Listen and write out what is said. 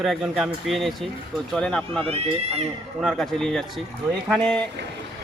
একজনকে আমি পেয়ে নিয়েছি। তো চলেন, আপনাদেরকে আমি ওনার কাছে নিয়ে যাচ্ছি। তো এখানে।